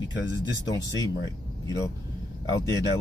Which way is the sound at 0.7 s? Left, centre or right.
Centre.